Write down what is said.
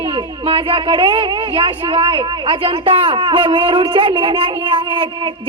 माझ्याकडे याशिवाय अजंता व वेरूळच्या लेण्याही आहेत.